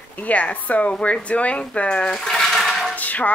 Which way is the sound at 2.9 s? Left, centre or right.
Left.